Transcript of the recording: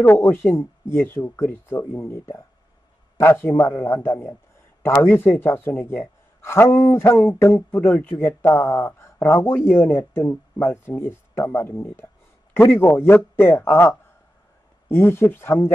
오신 예수 그리스도입니다. 다시 말을 한다면 다윗의 자손에게 항상 등불을 주겠다라고 예언했던 말씀이 있었단 말입니다. 그리고 역대하 23장.